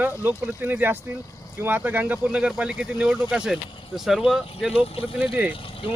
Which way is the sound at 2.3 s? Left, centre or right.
Centre.